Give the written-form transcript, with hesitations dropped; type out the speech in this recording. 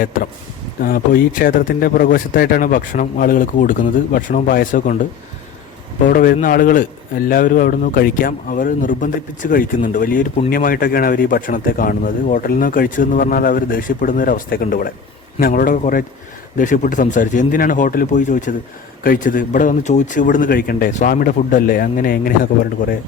ക്ഷേത്രം. അപ്പോൾ ഈ ക്ഷേത്രത്തിന്റെ പുറകുവശത്തായിട്ടാണ് ഭക്ഷണം ആളുകൾക്ക് കൊടുക്കുന്നത്. ഭക്ഷണവും പായസമൊക്കെ ഉണ്ട്. അപ്പോൾ അവിടെ വരുന്ന ആളുകൾ എല്ലാവരും അവിടെ നിന്ന് കഴിക്കാം. അവർ നിർബന്ധിപ്പിച്ച് കഴിക്കുന്നുണ്ട്. വലിയൊരു പുണ്യമായിട്ടൊക്കെയാണ് അവർ ഈ ഭക്ഷണത്തെ കാണുന്നത്. ഹോട്ടലിൽ നിന്ന് കഴിച്ചു എന്ന് പറഞ്ഞാൽ അവർ ദേഷ്യപ്പെടുന്ന ഒരു അവസ്ഥയൊക്കെ ഉണ്ട് ഇവിടെ. ഞങ്ങളോടൊക്കെ കുറേ ദേഷ്യപ്പെട്ട് സംസാരിച്ചു. എന്തിനാണ് ഹോട്ടലിൽ പോയി കഴിച്ചത്, ഇവിടെ വന്ന് ചോദിച്ച് ഇവിടുന്ന് കഴിക്കണ്ടേ, സ്വാമിയുടെ ഫുഡല്ലേ, അങ്ങനെ എങ്ങനെയൊക്കെ പറഞ്ഞിട്ട് കുറേ.